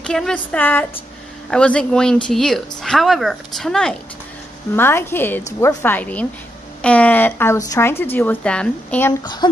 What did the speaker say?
Canvas that I wasn't going to use. However, tonight, my kids were fighting and I was trying to deal with them and